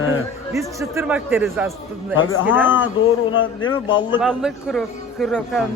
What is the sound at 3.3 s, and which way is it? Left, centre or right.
Speech, left.